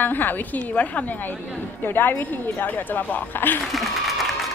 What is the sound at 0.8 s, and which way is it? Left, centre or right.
Speech, left.